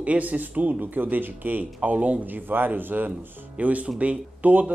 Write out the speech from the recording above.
Esse estudo que eu dediquei ao longo de vários anos, eu estudei todas